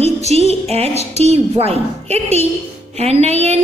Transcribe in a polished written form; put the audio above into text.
G H T Y 80, N I N.